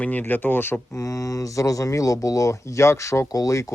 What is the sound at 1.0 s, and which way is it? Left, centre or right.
Speech, left.